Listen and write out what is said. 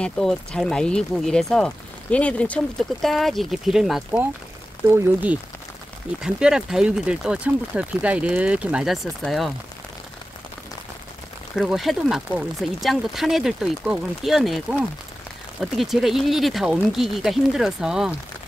또 잘 말리고 이래서 얘네들은 처음부터 끝까지 이렇게 비를 맞고, 또 여기 이 담벼락 다육이들도 처음부터 비가 이렇게 맞았었어요. 그리고 해도 맞고, 그래서 잎장도 탄 애들도 있고, 그럼 떼어내고, 어떻게 제가 일일이 다 옮기기가 힘들어서.